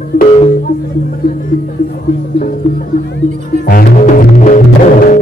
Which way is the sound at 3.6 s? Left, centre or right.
Left.